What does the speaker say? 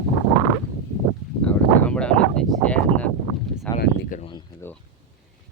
આપણે ગામડાના શહેરના શાળા નીકળવાનું છે. જો.